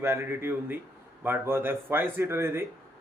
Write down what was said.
Validity ఉంది. But పోతే 5 seater ఇది.